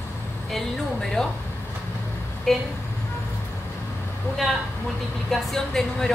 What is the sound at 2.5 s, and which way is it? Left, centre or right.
Speech, centre.